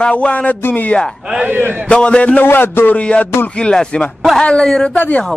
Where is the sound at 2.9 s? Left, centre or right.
Left.